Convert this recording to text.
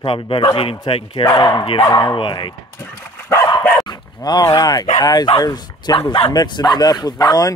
Probably better get him taken care of and get on our way. All right, guys, there's Timber's mixing it up with one.